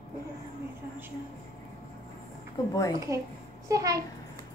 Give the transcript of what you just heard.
Good boy. Okay, say hi.